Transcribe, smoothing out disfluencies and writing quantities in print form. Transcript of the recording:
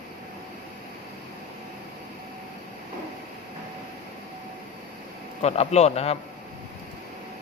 กดอัปโหลดนะครับ